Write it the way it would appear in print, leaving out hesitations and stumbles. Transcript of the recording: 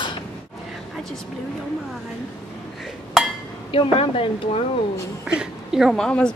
I just blew your mind. Your mind been blown. Your mama's.